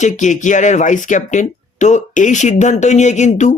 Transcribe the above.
KKR এর vice captain. তো এই সিদ্ধান্তই নিয়ে কিন্তু